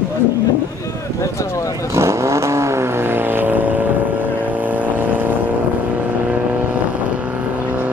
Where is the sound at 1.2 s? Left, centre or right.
Left.